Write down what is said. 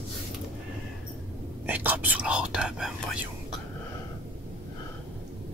Egy kapszula hotelben vagyunk.